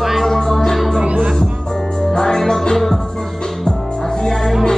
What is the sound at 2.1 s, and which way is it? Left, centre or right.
Music, centre.